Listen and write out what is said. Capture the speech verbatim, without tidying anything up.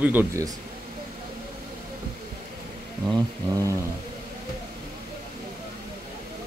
খুবই গর্জিয়াস। হুম হুম।